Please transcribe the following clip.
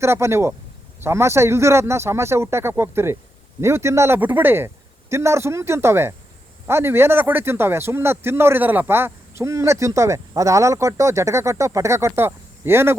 ಹೋಗ್ತೀರಪ್ಪ ನೀವು? ಸಮಸ್ಯೆ ಇಲ್ದಿರೋದನ್ನ ಸಮಸ್ಯೆ ಹುಟ್ಟಾಕಕ್ಕೆ ಹೋಗ್ತೀರಿ. ನೀವು ತಿನ್ನಲ್ಲ, ಬಿಟ್ಬಿಡಿ. ತಿನ್ನೋರು ಸುಮ್ಮನೆ ತಿಂತವೆ. ನೀವು ಏನಾರ ಕೊಡಿ ತಿಂತವೆ. ಸುಮ್ಮನೆ ತಿನ್ನೋರು ಇದಾರಲ್ಲಪ್ಪ, ಸುಮ್ಮನೆ ತಿಂತವೆ. ಅದು ಹಾಲಲ್ಲಿ ಕೊಟ್ಟು, ಜಟಕ ಕೊಟ್ಟು, ಪಟಕ ಕೊಟ್ಟು ಏನು.